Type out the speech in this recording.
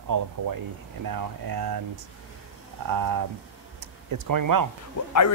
All of Hawaii now, and it's going well. Well, I